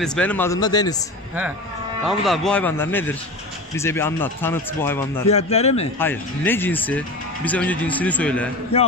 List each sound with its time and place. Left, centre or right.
0.0 s speech: centre
2.0 s speech: centre
5.3 s a man's voice: centre
5.9 s speech: centre
8.7 s speech: centre